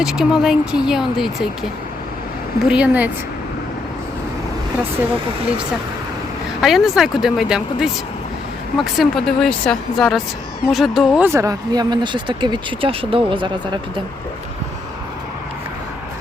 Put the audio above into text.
Маленькі є, он дивіться, які. Бур'янець. Красиво поплівся. А я не знаю, куди ми йдемо. Кудись Максим подивився зараз. Може, до озера? Я в мене щось таке відчуття, що до озера зараз підемо.